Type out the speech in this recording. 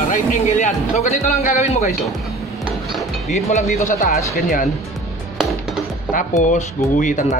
Right angle yan. So ganito lang gagawin mo guys, oh. Dikit mo lang dito sa taas, ganyan. Tapos guguhitan natin.